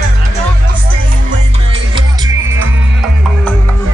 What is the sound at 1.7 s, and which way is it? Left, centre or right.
Music, centre.